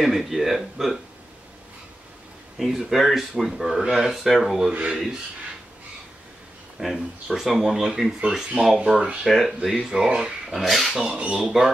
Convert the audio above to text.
Timid yet, but he's a very sweet bird. I have several of these. And for someone looking for a small bird pet, these are an excellent little bird.